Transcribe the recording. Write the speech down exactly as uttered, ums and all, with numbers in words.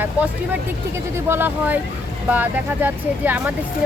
কস্টিউমের দিক থেকে যদি বলা হয় বা দেখা যাচ্ছে যে আমাদের।